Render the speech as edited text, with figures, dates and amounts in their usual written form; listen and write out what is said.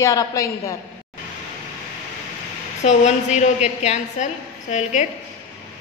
Are applying there. So 1 0 get cancelled. So I will get.